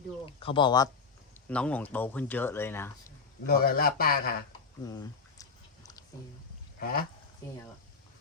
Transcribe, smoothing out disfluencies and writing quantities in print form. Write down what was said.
เขาบอกว่าน้องหลงโตขึ้นเยอะเลยนะ โลกันลาป้าค่ะ อืม ฮะ จริงเหรอ